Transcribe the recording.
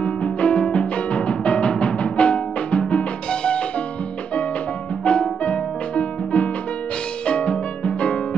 (no speech)